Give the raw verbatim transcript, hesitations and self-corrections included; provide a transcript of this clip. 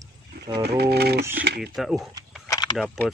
Terus kita uh dapat.